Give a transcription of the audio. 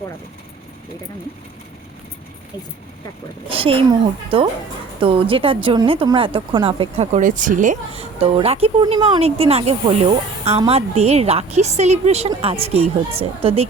পরাবো। তো এটাকে আমি এই যে প্যাক করে দেবো। সেই মুহূর্ত তো যেটার জন্যে তোমরা এতক্ষণ অপেক্ষা করেছিলে। তো রাখি পূর্ণিমা অনেক দিন আগে হলেও আমাদের রাখির সেলিব্রেশন আজকেই হচ্ছে। তো।